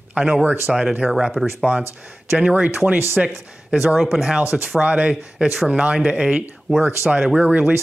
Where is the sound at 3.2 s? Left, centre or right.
Centre.